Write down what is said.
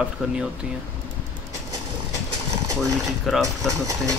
करनी होती हैं, कोई भी चीज़ क्राफ्ट कर सकते हैं।